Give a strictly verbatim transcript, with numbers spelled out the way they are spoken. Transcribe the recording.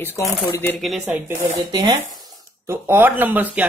इसको हम थोड़ी देर के लिए साइड पे कर देते हैं। तो ऑड नंबर्स क्या